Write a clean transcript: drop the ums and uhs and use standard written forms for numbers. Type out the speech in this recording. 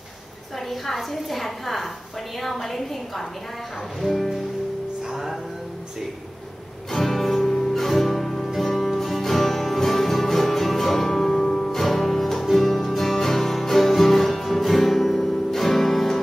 สวัสดีค่ะ ชื่อแจ๊ดค่ะ วันนี้เรามาเล่นเพลงก่อนไม่ได้ค่ะ 3 4